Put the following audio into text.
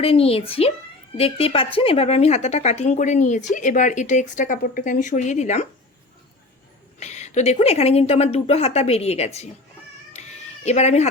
নিয়েছি, দেখতেই পাচ্ছেন এভাবে আমি হাতাটা কাটিং করে নিয়েছি। এবার এটা এক্সট্রা কাপড়টাকে আমি সরিয়ে দিলাম। তো দেখুন এখানে কিন্তু আমার দুটো হাতা বেরিয়ে গেছে। এবার আমি